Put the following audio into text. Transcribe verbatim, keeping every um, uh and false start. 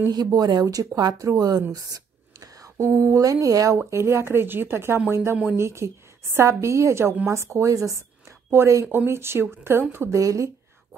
Henri Borel, de quatro anos. O Leniel, ele acredita que a mãe da Monique sabia de algumas coisas, porém omitiu tanto dele.